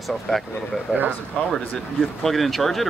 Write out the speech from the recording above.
Myself back a little bit. But How's it powered? Is it you have to plug it in and charge it?